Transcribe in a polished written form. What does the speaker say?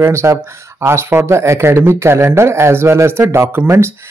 Students have asked for the academic calendar as well as the documents.